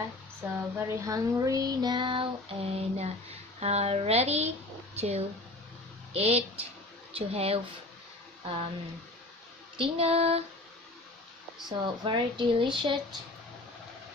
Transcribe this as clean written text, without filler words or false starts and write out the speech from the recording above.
So very hungry now and ready to eat, to have dinner. So very delicious.